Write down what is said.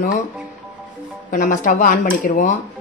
இப்போ நம்ம ஸ்டவ்வை ஆன் பண்ணிக்கிடுவோம்.